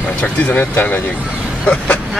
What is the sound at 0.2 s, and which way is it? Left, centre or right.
Speech, left.